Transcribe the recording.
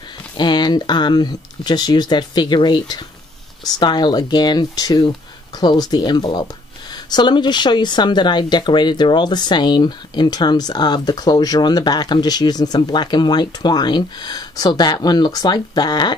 And just use that figure eight style again to close the envelope. So let me just show you some that I decorated. They're all the same in terms of the closure on the back. I'm just using some black and white twine. So that one looks like that.